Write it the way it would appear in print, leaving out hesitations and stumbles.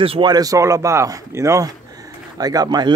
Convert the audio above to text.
This is what it's all about, you know. I got my